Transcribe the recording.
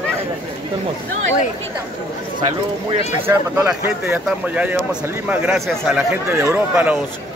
Saludo muy especial para toda la gente, ya llegamos a Lima, gracias a la gente de Europa, los